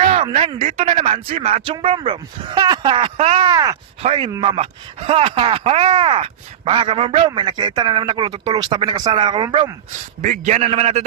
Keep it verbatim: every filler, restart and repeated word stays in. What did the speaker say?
Nandito na naman si Machong Brom Brom. Ha ha ha! Hoy mama! Ha ha ha! Mga kabrom, may nakita na naman ako natutulog sa tabi ng kasala, mga kabrom. Bigyan na naman natin.